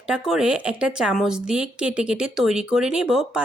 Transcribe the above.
একটা করে একটা চামচ দিয়ে কেটে কেটে তৈরি করে নেব।